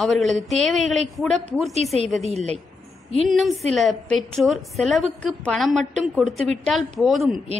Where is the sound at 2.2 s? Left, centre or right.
Right.